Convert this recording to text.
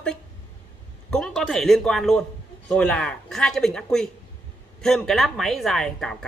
Tích cũng có thể liên quan luôn. Rồi là hai cái bình ắc quy, thêm cái láp máy dài cả.